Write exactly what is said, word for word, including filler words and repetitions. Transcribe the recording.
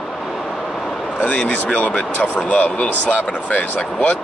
I think it needs to be a little bit tougher love, a little slap in the face. Like, what?